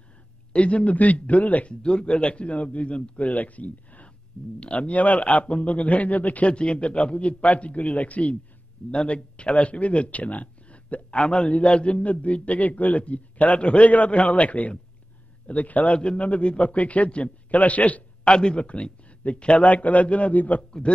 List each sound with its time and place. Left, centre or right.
0.5 s speech: left
1.7 s speech: centre